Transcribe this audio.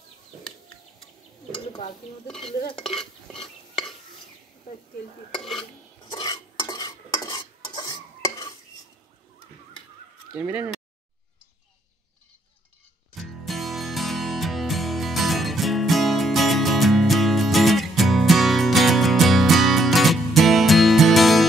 এগুলো বালতির মধ্যে তুলে রাখি, তারপর তেল দিয়ে তুলে দেবো। ক্যামেরা।